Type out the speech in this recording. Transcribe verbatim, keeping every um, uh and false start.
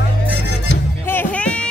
Hey, hey.